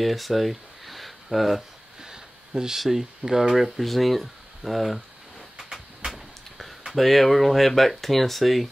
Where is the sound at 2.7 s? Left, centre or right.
Centre.